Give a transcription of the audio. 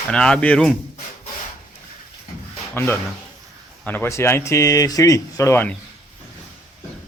અને આ બે રૂમ અંદરના, અને પછી અહીંથી સીડી ચડવાની.